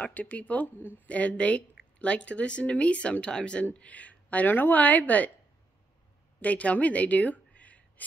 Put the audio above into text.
Talk to people, and they like to listen to me sometimes, and I don't know why, but they tell me they do.